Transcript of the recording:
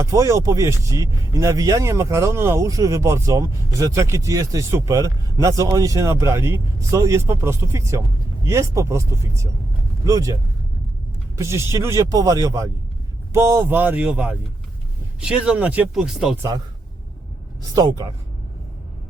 A twoje opowieści i nawijanie makaronu na uszy wyborcom, że taki ty jesteś super, na co oni się nabrali, jest po prostu fikcją. Jest po prostu fikcją. Ludzie. Przecież ci ludzie powariowali. Powariowali. Siedzą na ciepłych stolcach, stołkach.